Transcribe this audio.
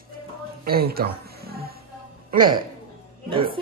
É, então. É.